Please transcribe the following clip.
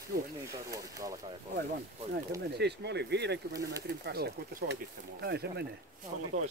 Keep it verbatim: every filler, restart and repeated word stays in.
Juu. Niin toi ruovikko alkaa ja Aivan, näin se menee. Siis mä olin viidenkymmenen metrin päässä, kun te soititte mulle. Näin se menee. Tuolla.